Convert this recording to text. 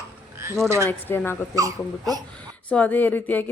ನೋಡುವ ನೆಕ್ಸ್ಟ್ ಏನಾಗುತ್ತೆ ಅಂದ್ಕೊಂಡ್ಬಿಟ್ಟು. ಸೊ ಅದೇ ರೀತಿಯಾಗಿ.